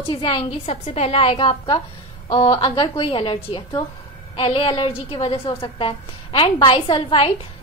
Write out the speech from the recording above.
चीजें आएंगी। सबसे पहले आएगा आपका अगर कोई एलर्जी है तो एलर्जी की वजह से हो सकता है, एंड बाइसल्फाइट।